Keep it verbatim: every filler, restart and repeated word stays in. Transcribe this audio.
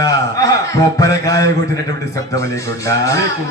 కొబ్బరికాయ కొట్టినటువంటి శబ్దం లేకుండా. లేకుండా.